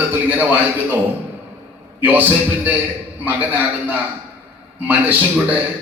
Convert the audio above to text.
ഇങ്ങനെ വായിക്കുന്നു, യോസേഫിന്റെ മകനാകുന്ന മനശ്ശെയുടെ